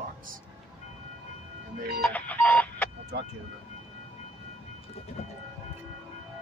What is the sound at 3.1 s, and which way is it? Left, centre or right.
Speech, right.